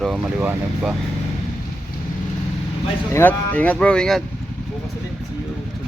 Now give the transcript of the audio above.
Pero maliwanag pa. Ingat, ingat bro, ingat. Bukas ulit. See you.